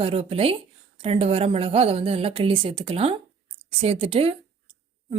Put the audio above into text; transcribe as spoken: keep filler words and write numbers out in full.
கருவேப்பிலை, ரெண்டு வர மிளகா, அதை வந்து நல்லா கிள்ளி சேர்த்துக்கலாம். சேர்த்துட்டு.